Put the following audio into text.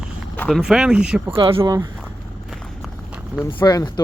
Донфенгі ще покажу вам. Донфенг.